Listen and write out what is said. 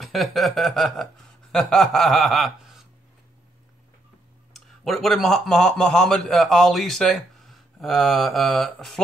What did Muhammad Ali say?